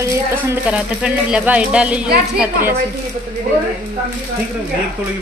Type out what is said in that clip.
पसंद करा था, फिर बोला भाई डेली यूज खातर ऐसे। ठीक रहेगी, एक तोले की।